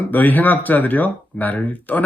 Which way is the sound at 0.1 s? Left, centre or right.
Left.